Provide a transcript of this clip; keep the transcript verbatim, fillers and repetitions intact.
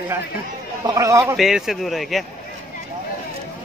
पैर से दूर है क्या?